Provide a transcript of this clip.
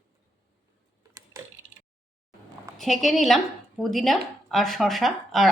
ছেঁকে নিলাম পুদিনা আর শসা আর।